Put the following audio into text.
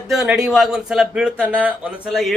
ಎದ್ದು ನಡೆಯುವಾಗ ಒಂದ್ಸಲ ಬೀಳ್ತಾನ, ಒಂದೊಂದ್ಸಲ.